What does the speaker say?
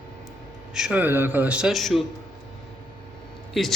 Şöyle arkadaşlar, şu iç.